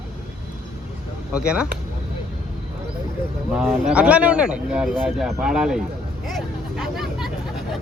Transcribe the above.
ఓకేనా? అట్లానే ఉండండి. రాజా పాడాలి.